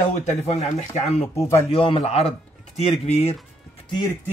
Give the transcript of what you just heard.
هو التليفون اللي عم نحكي عنه بوفا. اليوم العرض كتير كبير، كتير كتير.